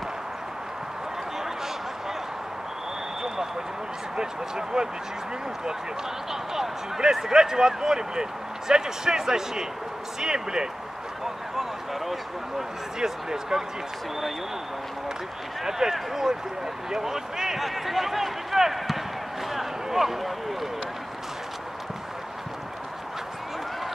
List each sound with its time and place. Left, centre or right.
4.2 s speech: centre
6.3 s speech: centre
11.5 s speech: centre
15.6 s speech: centre